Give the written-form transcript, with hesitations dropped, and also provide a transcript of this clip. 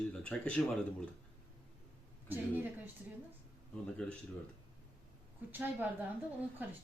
Çay kaşığı var dedim burada. Çayı neyle karıştırıyorsunuz? Onunla karıştırıverdim. Çay bardağında onu karıştır.